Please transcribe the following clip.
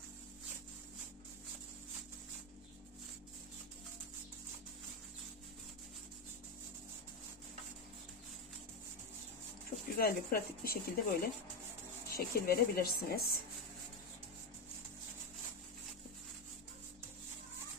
Çok güzel ve pratik bir şekilde böyle şekil verebilirsiniz.